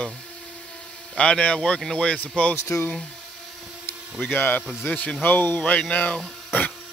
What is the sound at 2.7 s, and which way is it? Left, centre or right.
Speech, left.